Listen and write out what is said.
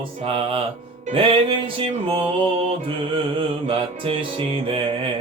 내 근심 모두 맡으시네.